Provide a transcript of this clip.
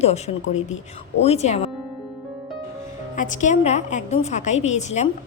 দর্শন করে দিই। ওই যে আজকে আমরা একদম ফাঁকাই পেয়েছিলাম।